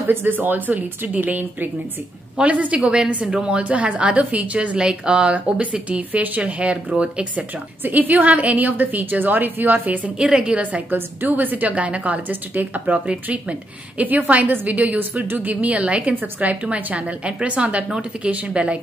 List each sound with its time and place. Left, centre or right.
0.1 s a woman's voice: right
4.7 s speech: centre
7.8 s a woman's voice: right
10.1 s speech: centre
10.9 s a woman's voice: right